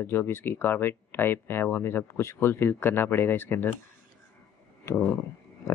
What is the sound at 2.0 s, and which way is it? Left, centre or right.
Speech, left.